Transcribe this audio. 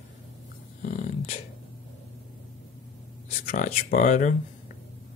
And scratch pattern.